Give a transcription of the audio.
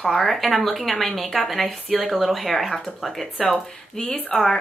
Car and I'm looking at my makeup and I see like a little hair, I have to pluck it. So these are